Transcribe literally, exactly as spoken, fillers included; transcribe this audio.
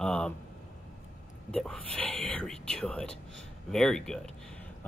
Um, that were very good. Very good.